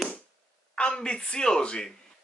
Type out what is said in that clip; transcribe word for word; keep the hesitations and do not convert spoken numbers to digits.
Ambiziosi.